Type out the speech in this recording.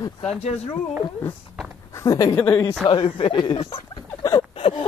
Sanchez rules. They're gonna be so pissed.